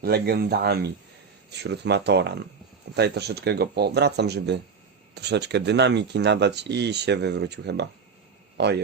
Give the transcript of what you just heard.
Legendami wśród Matoran. Tutaj troszeczkę go poobracam, żeby troszeczkę dynamiki nadać i się wywrócił chyba. Oj.